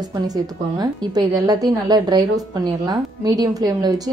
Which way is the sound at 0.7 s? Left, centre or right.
Centre.